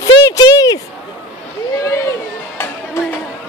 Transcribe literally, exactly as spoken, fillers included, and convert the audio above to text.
See cheese.